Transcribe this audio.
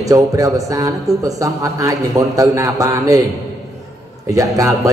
ចូលព្រះវស្សាហ្នឹង គឺព្រះសង្ឃអត់អាចនិមន្តទៅណាបានទេ រយៈកាល